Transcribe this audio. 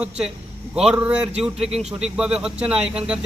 হচ্ছে, গড়ের জিও ট্রেকিং সঠিকভাবে হচ্ছে না। এখানকার।